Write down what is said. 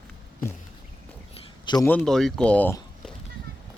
정원도 있고.